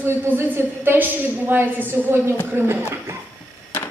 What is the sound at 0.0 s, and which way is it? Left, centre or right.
A woman's voice, right.